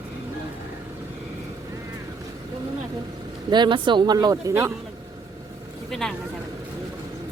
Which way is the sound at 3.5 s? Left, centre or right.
Centre.